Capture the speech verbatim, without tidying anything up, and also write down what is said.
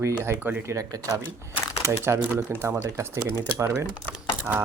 খুবই হাই কোয়ালিটির একটা চাবি। তো এই চাবিগুলো কিন্তু আমাদের কাছ থেকে নিতে পারবেন। আর।